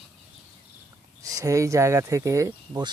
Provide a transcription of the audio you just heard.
সেই জায়গা থেকে।